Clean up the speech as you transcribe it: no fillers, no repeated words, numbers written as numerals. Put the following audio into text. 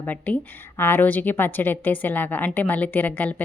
కాబట్టి ఆ రోజుకి పచ్చడి ఎత్తేసేలాగా, అంటే మళ్ళీ తిరగలిపే.